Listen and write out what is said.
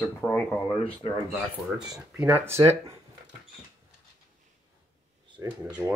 They're prong collars. They're on backwards. Peanut, sit. See, he doesn't want.